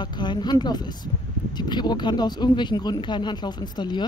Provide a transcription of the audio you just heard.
Kein Handlauf ist. Die Pribro kann da aus irgendwelchen Gründen keinen Handlauf installieren.